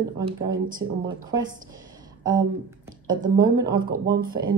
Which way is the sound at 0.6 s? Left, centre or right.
Right.